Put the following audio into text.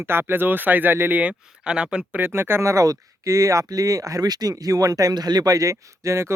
तर आपल्याजवळ साईज आलेली आहे आणि आपण प्रयत्न करणार आहोत की आपली हार्वेस्टिंग ही वन टाईम झाली पाहिजे, जेणेकरून.